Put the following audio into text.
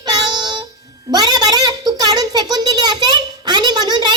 पाहू. बरं बरं, तू काढून फेकून दिली असेल आणि म्हणून.